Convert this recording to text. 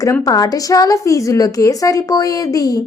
విక్రమ్ పాఠశాల ఫీజులకే సరిపోయేది.